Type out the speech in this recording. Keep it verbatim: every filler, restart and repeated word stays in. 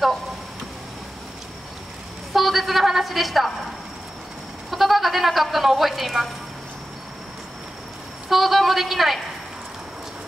壮絶な話でした。言葉が出なかったのを覚えています。想像もできない。